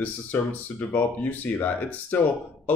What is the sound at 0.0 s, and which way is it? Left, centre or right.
Speech, left.